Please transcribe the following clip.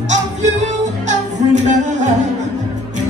Of you every night.